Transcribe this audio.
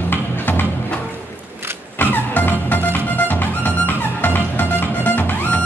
(no speech)